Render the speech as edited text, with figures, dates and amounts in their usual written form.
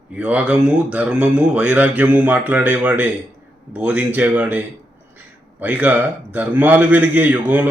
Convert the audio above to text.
యోగము, ధర్మము, వైరాగ్యము మాట్లాడేవాడే, బోధించేవాడే. పైగా ధర్మాలు వెలిగే యుగంలో.